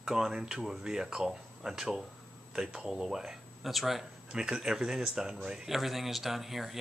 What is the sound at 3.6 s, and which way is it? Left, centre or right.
Speech, centre.